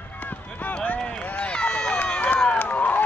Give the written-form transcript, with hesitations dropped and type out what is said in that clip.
Good play.